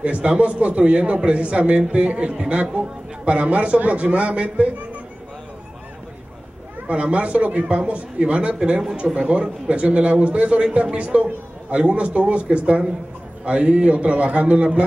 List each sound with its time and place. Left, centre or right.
0.0 s a man's voice: right
6.9 s a man's voice: right
7.6 s a man's voice: right